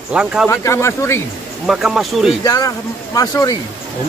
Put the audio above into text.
Langkawi Makam Masuri. Makam Masuri. Sejarah Masuri.